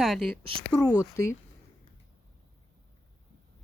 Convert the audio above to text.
Далі шпроти.